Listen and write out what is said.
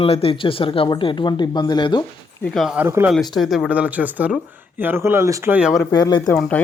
అయితే ఇచ్చేశారు కాబట్టి ఎటువంటి ఇబ్బంది లేదు. ఇక అర్హుల లిస్ట్ అయితే విడుదల చేస్తారు. ఈ అర్హుల లిస్టులో ఎవరి పేర్లు అయితే ఉంటాయో.